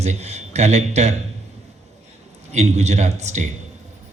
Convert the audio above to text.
A collector in Gujarat state.